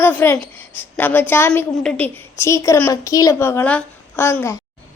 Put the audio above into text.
Friends, நம்ம சாமி கும்பிட்டுட்டு சீக்கிரமாக கீழே போகலாம் வாங்க.